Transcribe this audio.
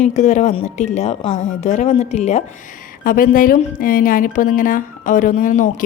എനിക്കിതുവരെ വന്നിട്ടില്ല, ഇതുവരെ വന്നിട്ടില്ല. അപ്പോൾ എന്തായാലും ഞാനിപ്പോൾ ഇങ്ങനെ ഓരോന്നിങ്ങനെ നോക്കി.